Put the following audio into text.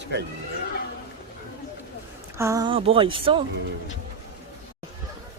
가 있네. 아, 뭐가 있어?